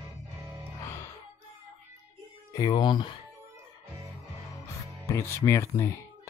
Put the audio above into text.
И он в предсмертной.